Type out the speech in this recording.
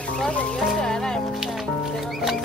Babu yadda ana yi.